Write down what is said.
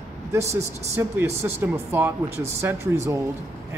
This is simply a system of thought which is centuries old.